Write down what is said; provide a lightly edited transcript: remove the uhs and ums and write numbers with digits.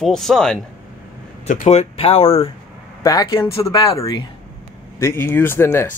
Full sun to put power back into the battery that you used in this.